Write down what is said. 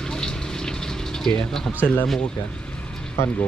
Kìa có học sinh lên mua kìa. Fan.